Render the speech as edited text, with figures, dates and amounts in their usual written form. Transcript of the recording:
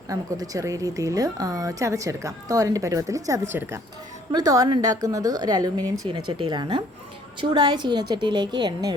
നമുക്കൊന്ന് ചെറിയ രീതിയിൽ ചതച്ചെടുക്കാം. തോരന്റെ പരുവത്തിൽ ചതച്ചെടുക്കാം. നമ്മൾ തോരൻ ഉണ്ടാക്കുന്നത് ഒരു അലൂമിനിയം ചീനച്ചട്ടിയിലാണ്. ചൂടായ ചീനച്ചട്ടിയിലേക്ക് എണ്ണ.